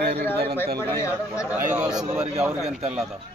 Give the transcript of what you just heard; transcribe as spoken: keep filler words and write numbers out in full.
ಹಿಡ್ದಾರಂತಲ್ರಿ, ಐದು ವರ್ಷದವರೆಗೆ ಅವ್ರಿಗೆ ಅಂತೆಲ್ಲ ಅದ.